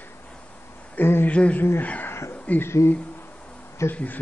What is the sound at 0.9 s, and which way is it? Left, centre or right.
Speech, left.